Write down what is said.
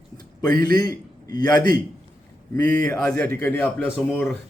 पहिली यादी मी आज या ठिकाणी आपल्यासमोर.